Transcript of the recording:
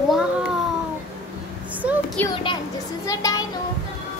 Wow, so cute, and this is a dino.